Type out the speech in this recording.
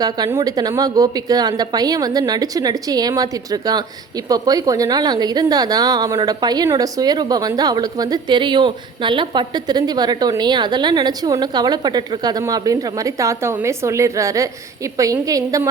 கண்மூடித்தனமாக கோபிக்கு அந்த பையன் வந்து நடிச்சு நடிச்சு ஏமாத்திட்டு இருக்கான். இப்போ போய் கொஞ்ச நாள் அங்கே இருந்தாதான் அவனோட பையனோட சுயரூபம் வந்து அவளுக்கு வந்து தெரியும். நல்லா பட்டு திருந்தி வரட்டும், நீ அதெல்லாம் நினச்சி ஒன்றும் கவலைப்பட்டுட்டு இருக்காதம்மா அப்படின்ற மாதிரி தாத்தாவுமே சொல்லிடுறாரு. இப்போ இங்கே இந்த